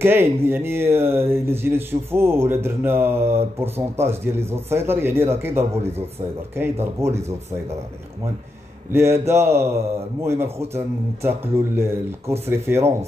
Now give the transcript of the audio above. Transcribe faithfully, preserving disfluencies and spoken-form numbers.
كاين يعني الا جينا نشوفوا ولا درنا ال pourcentage ديال les outsiders، يعني راه كيضربوا les outsiders، كيضربوا les outsiders الاخوان. لهذا المهم الخوت ننتقلوا لل course référence.